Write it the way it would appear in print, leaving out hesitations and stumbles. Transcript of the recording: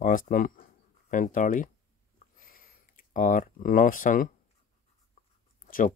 5 9 45 और 9 संग 54।